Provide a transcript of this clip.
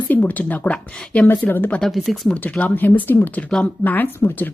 முடிச்சிருந்தா கூட எம்எஸ்சியில் வந்து பார்த்தா ஃபிசிக்ஸ் முடிச்சிருக்கலாம், கெமிஸ்ட்ரி முடிச்சிருக்கலாம், மேக்ஸ் முடிச்சிருக்கலாம்.